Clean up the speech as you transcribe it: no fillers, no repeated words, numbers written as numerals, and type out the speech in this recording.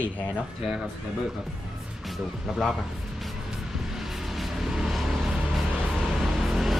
สีแท้เนาะ แท้ครับแท้เบิร์ครับ ดูรอบๆกัน